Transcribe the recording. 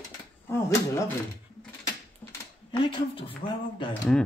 Oh, these are lovely. They're comfortable as well, aren't they?